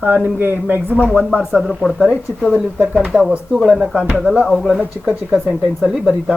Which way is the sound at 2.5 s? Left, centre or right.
Centre.